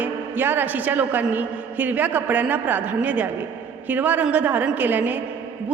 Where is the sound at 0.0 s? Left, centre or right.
Right.